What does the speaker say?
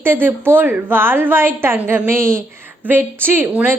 போல் வாழ்வாய் தங்கமே. வெற்றி உனக்கு.